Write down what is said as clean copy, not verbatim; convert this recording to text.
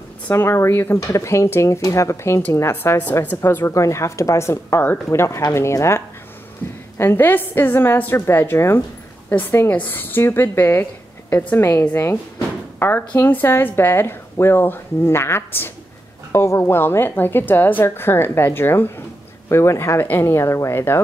Somewhere where you can put a painting if you have a painting that size. So I suppose we're going to have to buy some art. We don't have any of that. And this is the master bedroom. This thing is stupid big. It's amazing. Our king size bed will not overwhelm it like it does our current bedroom. We wouldn't have it any other way though.